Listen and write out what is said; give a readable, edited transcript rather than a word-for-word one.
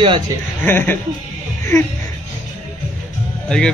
আছে। আজকে।